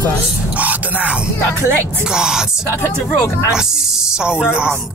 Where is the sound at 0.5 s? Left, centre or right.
Right.